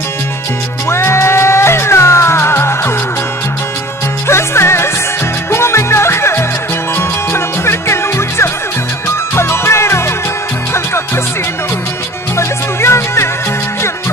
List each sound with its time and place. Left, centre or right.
0.8 s music: left
4.3 s music: left
12.4 s music: left